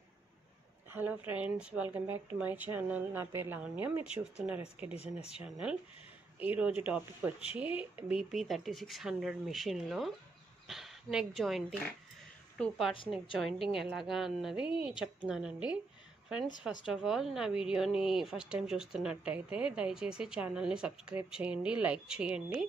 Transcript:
Hello friends, welcome back to my channel. నా పేరు లావణ్య, మీరు చూస్తున్నారు SK designers channel. ఈరోజు టాపిక్ వచ్చి BP 3600 మిషన్లో neck jointing, 2 parts neck jointing ఎలాగా అన్నది చెప్తున్నానండి. Friends, first of all నా వీడియోని ఫస్ట్ టైం చూస్తున్నట్టయితే దయచేసి ఛానల్ని సబ్స్క్రైబ్ చేయండి, లైక్ చేయండి.